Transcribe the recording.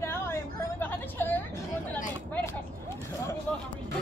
Now I am currently behind a church. Right across.